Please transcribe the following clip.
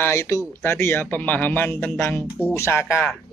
Nah, itu tadi ya pemahaman tentang pusaka.